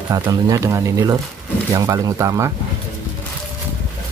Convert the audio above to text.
Nah, tentunya dengan ini lur, yang paling utama.